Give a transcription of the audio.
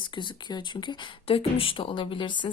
Gözüküyor çünkü. Dökmüş de olabilirsiniz.